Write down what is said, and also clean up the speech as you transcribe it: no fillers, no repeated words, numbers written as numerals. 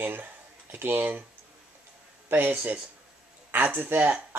Again. But it says, after that,